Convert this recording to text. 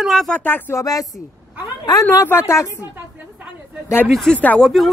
Ɛna wafa taxi ɔbɛsi. Ɛna wafa taxi. Dabi sister, obi ho.